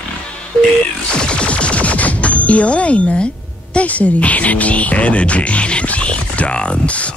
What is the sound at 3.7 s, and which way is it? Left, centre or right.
Speech, left.